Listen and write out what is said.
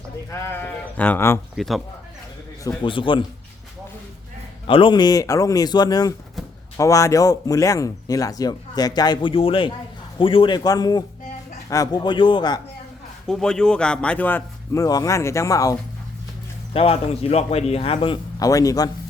สวัสดีครับ เอาพี่ท็อป สุขุสุคน เอาลงนี่เอาลงนี่ส่วนหนึ่งเพราะว่าเดี๋ยวมือแรงนี่ล่ะสิแจกจ่ายผู้อยู่เลย ผู้อยู่ได้ก่อนหมู่ ผู้บ่อยู่ก็หมายถึงว่ามือออกงานก็จังมาเอา แต่ว่าต้องสิล็อกไว้ดีหาเบิ่งเอาไว้นี่ก่อน